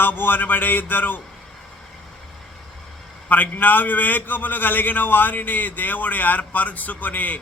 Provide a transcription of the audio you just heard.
అనబడే ఇద్దరు ప్రజ్ఞా వివేకములు కలిగిన వారిని దేవుడు ఏర్పరచుకొని.